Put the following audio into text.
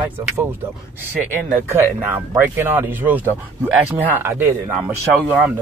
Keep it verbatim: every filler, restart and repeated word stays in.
Like some fools though. Shit in the cut and I'm breaking all these rules though. You ask me how I did it, and I'ma show you I'm the